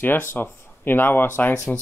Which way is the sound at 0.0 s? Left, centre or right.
Left.